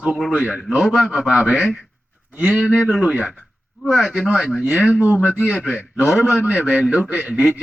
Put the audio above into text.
ကုန်လုပ်လို့ရတယ်လောဘမပါပဲဉာဏ်နဲ့လုပ်လို့ရတယ်ခုကကျွန်တော်ကဉာဏ်ကိုမသိတဲ့အတွက်လောဘနဲ့ပဲလုပ်တဲ့အလေး။